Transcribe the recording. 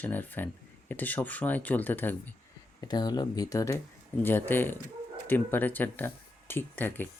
Fan, এটা সবসময় চলতে থাকবে। এটা হলো ভিতরে যাতে টেম্পারেচারটা ঠিক থাকে।